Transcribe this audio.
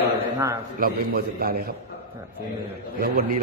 15 เราเป็นมวยสไตล์อะไรครับ ฝีมือครับ แล้ววันนี้